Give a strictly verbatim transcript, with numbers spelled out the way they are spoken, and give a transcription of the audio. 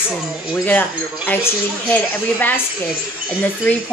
And we're gonna actually hit every basket and the three.